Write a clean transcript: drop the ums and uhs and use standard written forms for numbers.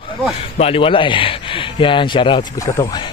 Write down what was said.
Baliwala eh. Yan, shout out si Boss Katong.